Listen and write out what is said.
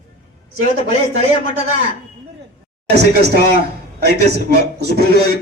ಇವತ್ತು ಬರೀ ಸ್ಥಳೀಯ ಮಟ್ಟದ ಐತಿಹಾಸಿಕ ಸ್ಥಳ, ಐತಿಹಾಸಿಕ ಸುಪ್ರಸಿದ್ಧವಾಗಿ.